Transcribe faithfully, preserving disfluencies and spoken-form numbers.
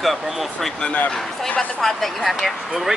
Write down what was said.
Up, I'm on Franklin Avenue. Tell me about the product that you have here. Well, right.